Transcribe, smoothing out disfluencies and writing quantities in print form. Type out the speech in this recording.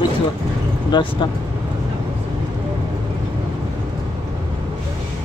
Rasta.